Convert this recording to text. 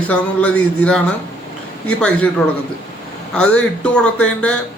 എന്നുള്ള രീതിയിലാണ് ഈ പൈസ ഇട്ട് കൊടുക്കുന്നത്. അത് ഇട്ട് കൊടുത്തതിന്റെ